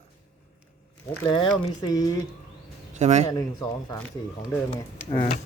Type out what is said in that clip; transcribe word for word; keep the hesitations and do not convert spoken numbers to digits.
ครบแล้วมีสี่ ใช่ไหม เนี่ยหนึ่งสองสามสี่ของเดิมไง อ่า